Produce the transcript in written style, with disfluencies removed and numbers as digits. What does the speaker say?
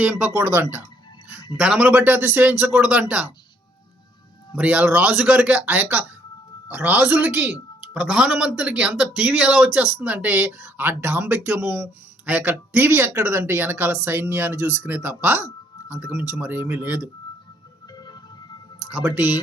అతిశయింపకూడదంట, ధనమును బట్టి అతిశయించకూడదంట. మరి వాళ్ళ రాజుగారికి, ఆ యొక్క రాజులకి, ప్రధానమంత్రులకి ఎంత టీవీ ఎలా వచ్చేస్తుందంటే ఆ డాంబిక్యము, ఆ యొక్క టీవీ ఎక్కడదంటే వెనకాల సైన్యాన్ని చూసుకునే తప్ప అంతకుమించి మరేమీ లేదు. కాబట్టి.